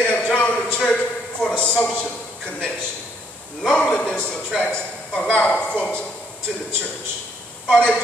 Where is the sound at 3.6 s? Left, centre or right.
Centre.